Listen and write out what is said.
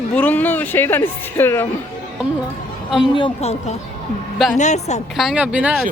Burunlu şeyden istiyorum. Amla. Bilmiyorum kanka. Ben. Binersen. Kanka biner.